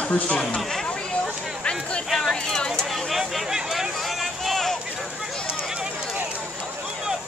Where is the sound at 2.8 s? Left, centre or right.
Centre.